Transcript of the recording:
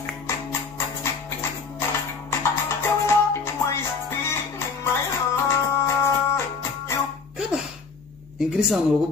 Ka bax, Ingiriisaan lagu.